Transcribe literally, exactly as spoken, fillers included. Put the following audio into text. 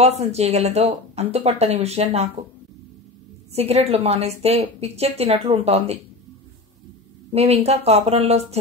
ఉపవాసం చేయగలదో అంతుపట్టని విషయం నాకు. సిగరెట్లు మానేస్తే పిచ్చెత్తినట్లు ఉంటోంది. మేమింకా కాపురంలో స్థిర.